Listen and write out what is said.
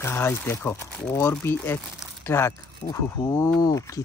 Guys देखो और भी एक ट्रक, ओहो।